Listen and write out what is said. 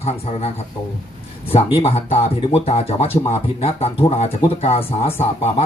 Saṅghaṃ saraṇaṃ gato. Sami mahantā bhīrumuttā ca majjhimā bhinnataṇḍurā ca kuṭṭhakā sahasā pama.